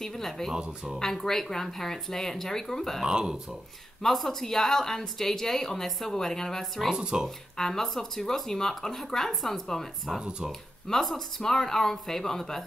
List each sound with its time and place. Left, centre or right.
0.0 s speech: centre
0.5 s speech: centre
0.9 s speech: centre
3.1 s speech: right
4.0 s speech: centre
7.0 s speech: right
7.5 s speech: centre
10.9 s speech: centre